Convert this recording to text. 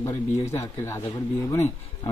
একবারে বিয়ে হয়েছে, হাজার করে বিয়ে হবো না।